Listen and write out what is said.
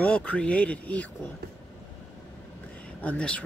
All created equal on this